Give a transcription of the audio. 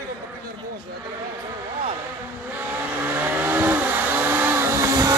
Un po' più nervoso, meno male.